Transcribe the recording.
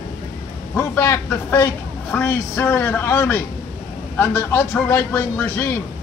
Who backed the fake Free Syrian Army and the ultra-right-wing regime?